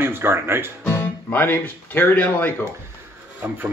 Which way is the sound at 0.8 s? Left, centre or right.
Left.